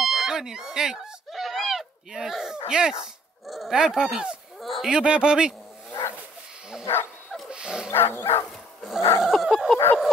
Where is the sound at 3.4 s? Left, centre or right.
Centre.